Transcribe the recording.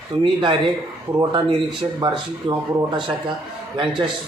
तुम्ही डायरेक्ट पुरवठा निरीक्षक बार्शी किंवा पुरवठा शाखा यांच्या.